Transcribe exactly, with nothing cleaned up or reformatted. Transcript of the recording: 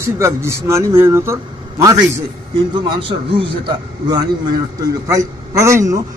বেশিরভাগ জিসমানি মেহনতর মাত আইছে, কিন্তু মানুষের রুহ যেটা রুহানি মেহনত হইল প্রায় প্রাধান্য।